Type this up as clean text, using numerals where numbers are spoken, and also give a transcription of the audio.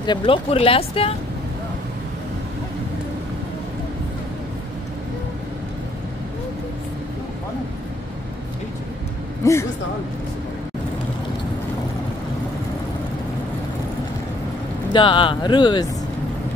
Între blocurile astea? Ăsta alb, se pare. Da, râzi.